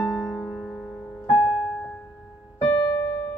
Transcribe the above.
(no speech)